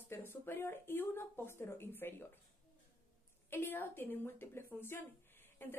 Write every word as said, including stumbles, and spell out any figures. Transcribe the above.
Postero superior y uno postero inferior. El hígado tiene múltiples funciones. Entre